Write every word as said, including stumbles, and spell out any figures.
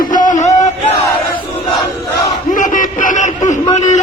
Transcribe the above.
নবী প্রেমের দুশ্মনীর।